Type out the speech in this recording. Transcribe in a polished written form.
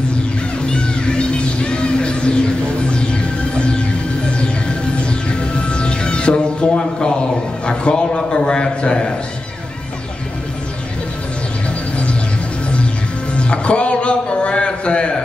It's a little poem called I Crawled Up a Rat's Ass. I crawled up a rat's ass.